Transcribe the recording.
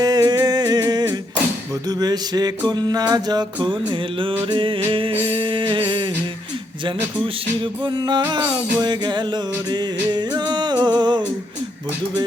বধূ বেশে কন্যা যখন এলো রে, যেন খুশির বন্যা বয়ে গেল রে। ও বধূ।